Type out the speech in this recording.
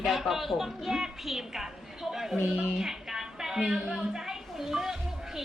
ไดร์เป่าผม ต้องแยกทีมกัน เพราะว่าคุณต้องแข่งกัน แต่เราจะให้คุณเลือกลูกทีม